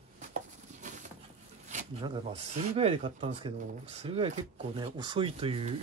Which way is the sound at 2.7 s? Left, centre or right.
Centre.